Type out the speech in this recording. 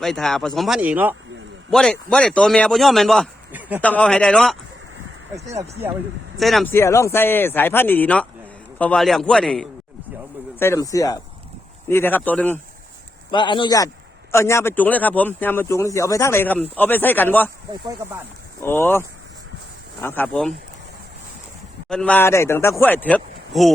ไปถ่าผสมพันธุ์อีกเนาะ บ่ได้ตัวแม่บ่ยอมแม่นบ่ ต้องเอาให้ได้เนาะ ไปใส่น้ำเสียไว้ ใส่น้ำเสียลองใส่สายพันธุ์ดีๆเนาะ เพราะว่าเลี้ยงควายนี่ เสียมึง ใส่น้ำเสีย นี่นะครับตัวหนึ่ง ว่าอนุญาตเออย่างไปจุงเลยครับผมย่างไปจุงนี่สิเอาไปทางไหนครับเอาไปใส่กันบ่ ไปปล่อยกับบ้าน โอ้ เอาครับผม เพิ่นว่าได้ตั้งแต่ควายเถิกผู